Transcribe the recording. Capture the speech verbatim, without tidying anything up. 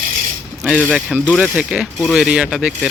এই যে দেখেন, দূরে থেকে পুরো এরিয়াটা দেখতে।